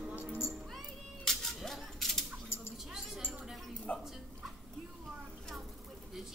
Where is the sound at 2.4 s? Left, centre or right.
Left.